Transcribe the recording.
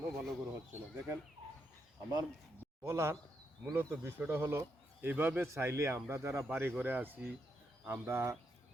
ভালো গরু হচ্ছে না? দেখেন, আমার বলার মূলত বিষয়টা হলো, এইভাবে চাইলে আমরা যারা বাড়ি ঘরে আছি, আমরা।